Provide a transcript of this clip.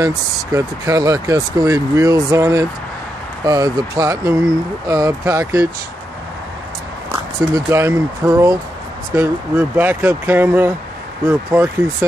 It's got the Cadillac Escalade wheels on it, the platinum package. It's in the diamond pearl. It's got a rear backup camera, rear parking sensor.